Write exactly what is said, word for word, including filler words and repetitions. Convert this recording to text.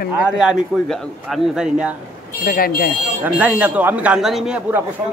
আরে আমি কই, আমি জানি না। এটা গান গান। আমি জানি না তো, আমি গান জানি মেয়ে পুরা।